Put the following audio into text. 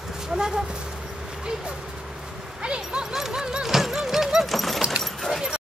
En avant. Allez, viens. Allez, monte, monte, monte, monte, monte, monte, monte. Allez,